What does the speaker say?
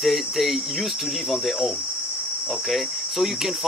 They used to live on their own. Okay, so you can find.